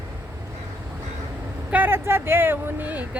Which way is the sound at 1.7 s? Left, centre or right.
Right.